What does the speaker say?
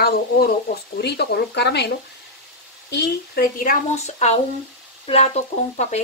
Oro oscurito, color caramelo, y retiramos a un plato con papel.